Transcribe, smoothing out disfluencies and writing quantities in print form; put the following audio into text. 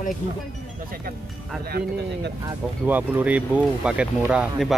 20.000 paket murah. Ini.